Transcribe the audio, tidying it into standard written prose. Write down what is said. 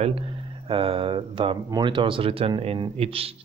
The monitors written in each.